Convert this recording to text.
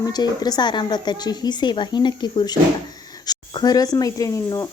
चरित्र सारामृताची ही सेवाही नक्की करू शकता. खरंच मैत्रिणींनो.